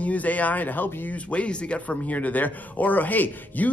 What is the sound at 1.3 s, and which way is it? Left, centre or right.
Speech, left.